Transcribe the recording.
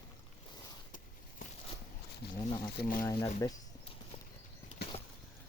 Ayan ang aking mga hinarvest.